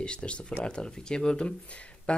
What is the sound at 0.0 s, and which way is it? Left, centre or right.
Speech, left.